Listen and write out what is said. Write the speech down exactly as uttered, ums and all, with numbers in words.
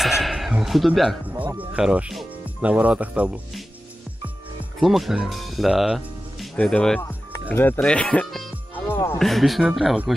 Худобяк. Хорош. На воротах хто був? Тлумак, наверное. Да. Ти диви. Вже три. А більше не треба.